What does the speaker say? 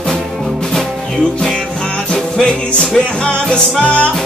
You can't hide your face behind a smile.